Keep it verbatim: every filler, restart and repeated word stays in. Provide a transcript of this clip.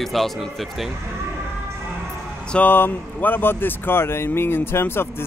twenty fifteen. So um, what about this car? I mean, in terms of